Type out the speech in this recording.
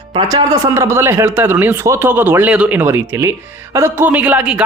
ಪ್ರಚಾರದ ಸಂದರ್ಭದಲ್ಲೇ ಹೇಳ್ತಾ ಇದ್ರು, ನೀನು ಸೋತ್ ಹೋಗೋದು ಒಳ್ಳೆಯದು ಎನ್ನುವ ರೀತಿಯಲ್ಲಿ. ಅದಕ್ಕೂ ಮಿಗಿಲಾಗಿ.